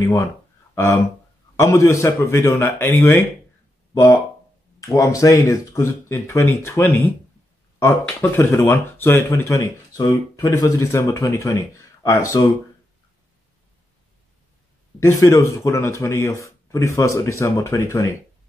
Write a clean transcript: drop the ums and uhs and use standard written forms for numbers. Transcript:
I'm gonna do a separate video on that anyway, but what I'm saying is because in 2020, not 2021, sorry, 2020, so 21st of December 2020. Alright, so this video was recorded on the 21st of December 2020.